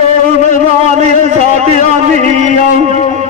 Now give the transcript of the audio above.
مہمان ساڈیاں نی۔